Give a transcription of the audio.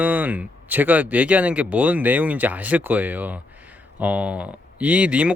제가 얘기하는 게 뭔 내용인지 아실 거예요. 이 리모컨.